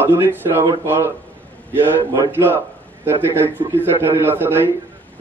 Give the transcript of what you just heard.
आधुनिक श्रावणबाळ म्हटलं तर ते काही चुकीचं ठरेल असं नाही.